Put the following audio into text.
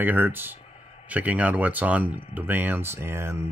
Megahertz, checking out what's on the bands and